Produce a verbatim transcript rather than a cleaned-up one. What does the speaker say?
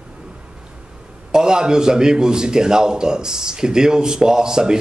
Olá, meus amigos internautas, que Deus possa abençoar.